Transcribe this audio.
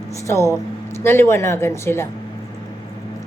So, naliwanagan sila.